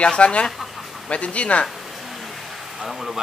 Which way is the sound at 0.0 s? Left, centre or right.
Left.